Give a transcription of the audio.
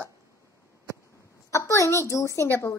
അപ്പോൾ ഇനി ജ്യൂസിന്റെ പകുതി.